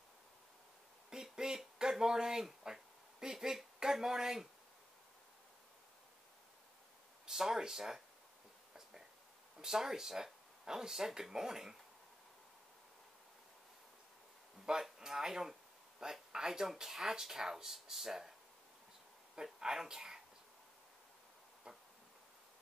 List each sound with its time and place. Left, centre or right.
1.1 s speech: centre
7.2 s speech: centre
9.6 s speech: centre
14.7 s speech: centre
19.3 s speech: centre
21.7 s a sound: centre